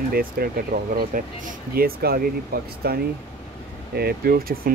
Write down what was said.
Base colour का trouser होता है। ये इसका आगे जी पाकिस्तानी प्योर शिफॉन।